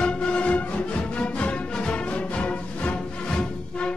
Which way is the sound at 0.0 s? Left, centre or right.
Left.